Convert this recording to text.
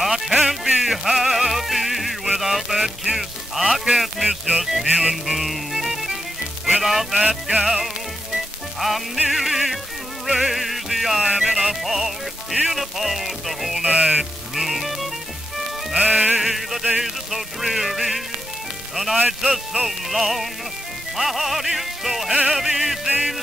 I can't be happy without that kiss. I can't miss just feeling blue. Without that gal, I'm nearly crazy. I'm in a fog the whole night through. Hey, the days are so dreary, the nights are so long. My heart is so heavy, seems.